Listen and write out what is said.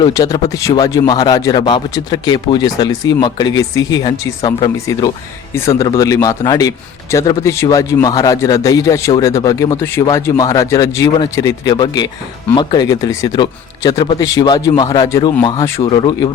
ಛತ್ರಪತಿ ಶಿವಾಜಿ ಮಹಾರಾಜರ ಭಾವಚಿತ್ರಕ್ಕೆ ಪೂಜೆ ಸಲ್ಲಿಸಿ ಮಕ್ಕಳಿಗೆ ಸಿಹಿ ಹಂಚಿ ಸಂಭ್ರಮಿಸಿದರು. ಈ ಸಂದರ್ಭದಲ್ಲಿ ಮಾತನಾಡಿ, ಛತ್ರಪತಿ ಶಿವಾಜಿ ಮಹಾರಾಜರ ಧೈರ್ಯ ಶೌರ್ಯದ ಬಗ್ಗೆ ಮತ್ತು ಶಿವಾಜಿ ಮಹಾರಾಜರ ಜೀವನ ಚರಿತ್ರೆಯ ಬಗ್ಗೆ ಮಕ್ಕಳಿಗೆ ತಿಳಿಸಿದರು. ಛತ್ರಪತಿ ಶಿವಾಜಿ ಮಹಾರಾಜರು ಮಹಾಶೂರರು. ಇವರು.